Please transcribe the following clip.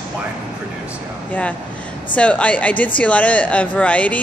wine we produce. Yeah. Yeah. So I did see a lot of variety.